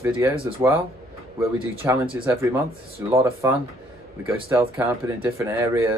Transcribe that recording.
Videos as well, where we do challenges every month. It's a lot of fun. We go stealth camping in different areas.